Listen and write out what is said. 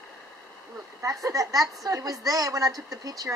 Look, that's it was there when I took the picture.